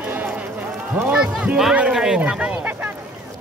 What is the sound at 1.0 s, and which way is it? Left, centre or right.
A man's voice, centre.